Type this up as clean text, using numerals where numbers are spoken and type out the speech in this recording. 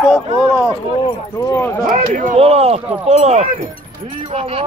Polako, polako, polako.